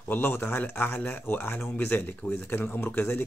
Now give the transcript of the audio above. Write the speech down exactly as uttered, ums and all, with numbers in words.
والله تعالى أعلى وأعلم بذلك. وإذا كان الأمر كذلك.